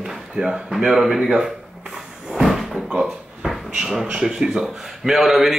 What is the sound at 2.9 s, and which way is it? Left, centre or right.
Cupboard open or close, right.